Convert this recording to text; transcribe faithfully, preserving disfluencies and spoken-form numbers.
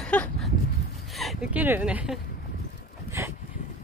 ウケるよね。